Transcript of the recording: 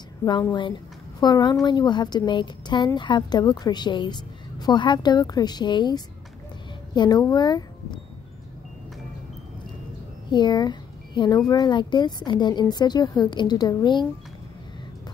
Round 1. For round 1, you will have to make 10 half double crochets. For half double crochets, yarn over here, yarn over like this, and then insert your hook into the ring.